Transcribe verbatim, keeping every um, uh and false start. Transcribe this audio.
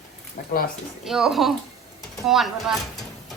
Mä klassisesti. Joo. ฮ้อนเพิ่นว่า